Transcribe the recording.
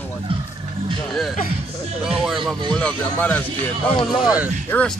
Yeah. Don't worry, mama. We love you. Mother's Day. Oh, Lord. Yeah.